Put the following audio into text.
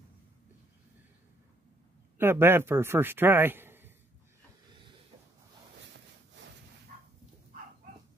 Not bad for a first try.